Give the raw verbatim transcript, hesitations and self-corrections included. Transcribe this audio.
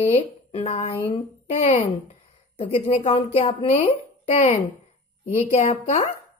Eight, nine, ten. तो कितने count किया आपने? टेन। ये क्या है आपका?